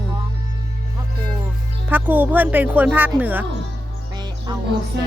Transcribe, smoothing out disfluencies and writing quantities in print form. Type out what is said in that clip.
พระครู พระครูเพื่อนเป็นคนภาคเหนือ ไปเอา